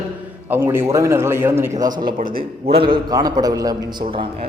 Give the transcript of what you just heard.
அவங்களுடைய உறவினர்களை இறந்து நிற்கிறதா சொல்லப்படுது. உடல்கள் காணப்படவில்லை அப்படின்னு சொல்கிறாங்க.